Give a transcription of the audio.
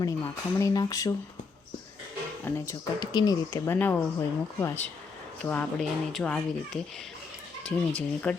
ખમણીમાં ખમણી નાખશું. અને જો કટકીની રીતે બનાવવો હોય મુખવાસ, તો આપણે એને જો આવી રીતે ઝીણી ઝીણી કટ.